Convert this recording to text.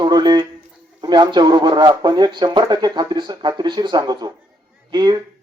सोडवले, तुम्ही आमच्या बरोबर राहा. पण एक 100% खात्रीशीर सांगतो की.